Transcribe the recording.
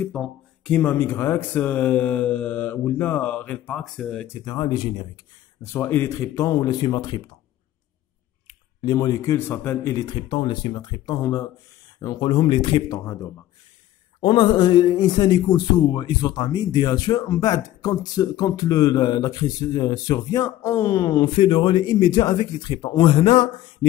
Triptans كيما Migrex ولا Relpax et cetera, les génériques, soit élétriptan ولا sumatriptan. Les molécules s'appellent élétriptan ولا sumatriptan, هما نقول لهم les triptans هذوما. On a الانسان يكون sous isotamine DHE, من بعد quand la crise survient, on fait le relais immédiat avec les triptans. وهنا.